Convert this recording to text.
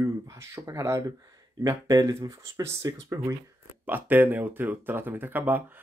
Rachou pra caralho. E minha pele também ficou super seca, super ruim. Até, né, o tratamento acabar.